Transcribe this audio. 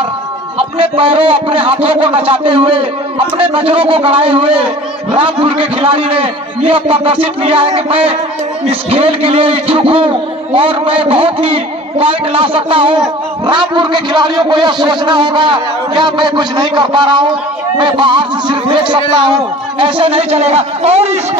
अपने पैरों अपने हाथों को नचाते हुए, अपने नजरों को गड़ाए हुए रामपुर के खिलाड़ी ने यह प्रदर्शित किया है कि मैं इस खेल के लिए इच्छुक हूं और मैं बहुत ही पॉइंट ला सकता हूं। रामपुर के खिलाड़ियों को यह सोचना होगा क्या मैं कुछ नहीं कर पा रहा हूं, मैं बाहर से सिर्फ देख सकता हूं, ऐसे नहीं चलेगा। और इस